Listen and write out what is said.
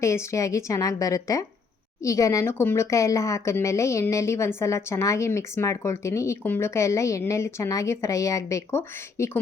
ಟೇಸ್ಟಿಯಾಗಿ ಚೆನ್ನಾಗಿ ಬರುತ್ತೆ. ಈಗ ನಾನು ಕುಂಬಳಕಾಯಿ ಎಲ್ಲ ಹಾಕಿದ್ಮೇಲೆ ಎಣ್ಣೆಲಿ ಒಂದ್ಸಲ ಚೆನ್ನಾಗಿ ಮಿಕ್ಸ್ ಮಾಡ್ಕೊಳ್ತೀನಿ. ಈ ಕುಂಬಳಕಾಯಿ ಎಲ್ಲ ಎಣ್ಣೆಲಿ ಚೆನ್ನಾಗಿ ಫ್ರೈ ಆಗಬೇಕು. ಈ.